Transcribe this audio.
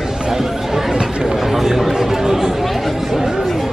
Oh yeah, that sounds really good.